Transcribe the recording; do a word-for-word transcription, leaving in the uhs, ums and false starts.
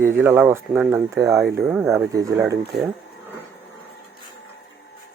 కేజీలు అలా వస్తుందండి అంతే ఆయిల్, యాభై కేజీలు ఆడితే.